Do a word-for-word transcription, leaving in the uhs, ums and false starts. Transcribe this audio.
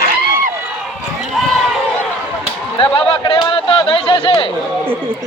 రే బాబు, అక్కడ ఏమనొద్దు దయచేసి.